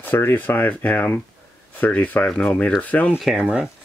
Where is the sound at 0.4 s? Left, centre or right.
Left.